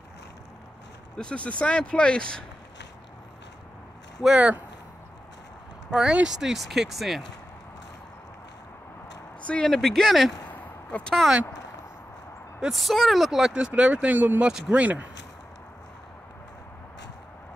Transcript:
This is the same place where our instincts kicks in. See, in the beginning of time, it sort of looked like this, but everything was much greener.